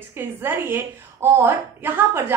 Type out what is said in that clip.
के जरिए और यहाँ पर।